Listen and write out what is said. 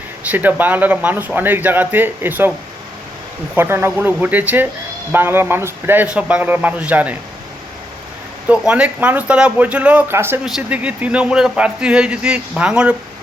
সেটা বাংলার মানুষ অনেক জায়গাতে এসব ঘটনাগুলো ঘটেছে, বাংলার মানুষ প্রায় সব বাংলার মানুষ জানে। তো অনেক মানুষ তারা বলছিল কাসেম সিদ্দিকী তৃণমূলের প্রার্থী হয়ে যদি ভাঙড়।